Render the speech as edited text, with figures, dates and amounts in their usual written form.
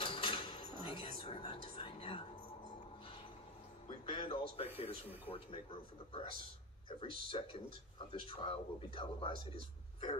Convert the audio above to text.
I guess we're about to find out. We've banned all spectators from the court to make room for the press. Every second of this trial will be televised. It is very